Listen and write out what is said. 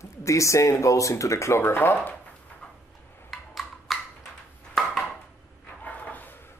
This end goes into the Clover hub.